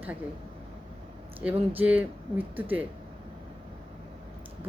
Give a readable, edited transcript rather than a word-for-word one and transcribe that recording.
থাকে এবং যে মৃত্যুতে।